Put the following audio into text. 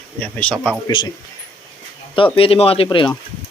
Yan, may isa pa akong fuse eh. Ito, pwede mo nga ito, pre, no?